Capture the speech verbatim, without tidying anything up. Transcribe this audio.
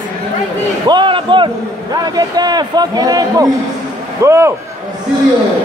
Go on, boy. Gotta get that fucking ankle. Go. Basilio.